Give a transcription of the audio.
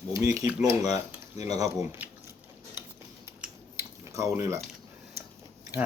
บ่มีคลิปลงกะนี่แหละครับผม เข้านี่แหละ